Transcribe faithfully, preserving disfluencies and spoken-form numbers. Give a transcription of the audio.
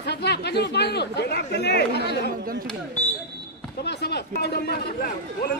ଜାଣିଛୁ କି?